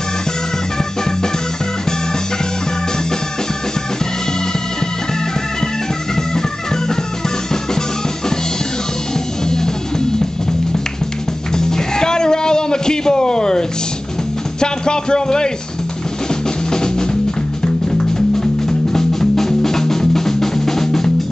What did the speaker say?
Scotty Rowell on the keyboards. Tom Coughter on the bass.